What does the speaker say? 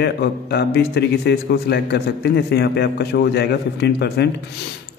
और आप भी इस तरीके से इसको सिलेक्ट कर सकते हैं। जैसे यहाँ पे आपका शो हो जाएगा 15%।